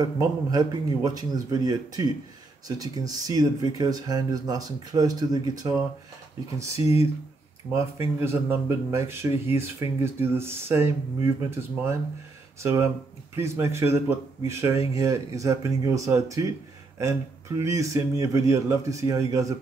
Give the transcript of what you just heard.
Mom, I'm hoping you're watching this video too, so that you can see that Vicco's hand is nice and close to the guitar. You can see my fingers are numbered. Make sure his fingers do the same movement as mine. So please make sure that what we're showing here is happening your side too. And please send me a video. I'd love to see how you guys are.